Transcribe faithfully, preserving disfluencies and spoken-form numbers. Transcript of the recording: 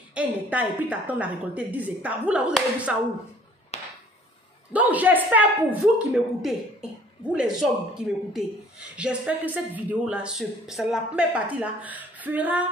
Un hectare et puis tu attends la récolter dix hectares. Vous là, vous avez vu ça où? Donc j'espère pour vous qui m'écoutez, vous les hommes qui m'écoutez, j'espère que cette vidéo-là, ce, la première partie là, fera